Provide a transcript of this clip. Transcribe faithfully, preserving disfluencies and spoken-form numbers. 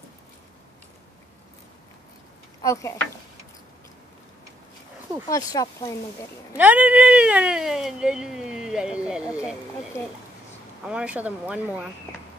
Okay. Let's stop playing the video. No, no, no, no, no, no, no, no, no, no, Okay, okay, okay. I want to show them one more.